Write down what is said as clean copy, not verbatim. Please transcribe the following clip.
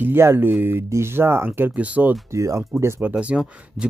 Filiale déjà en quelque sorte en cours d'exploitation du